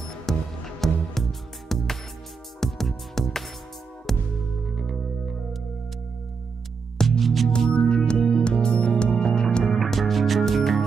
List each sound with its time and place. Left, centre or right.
0.3 s music: centre
7.0 s music: centre
7.7 s music: left
9.8 s music: centre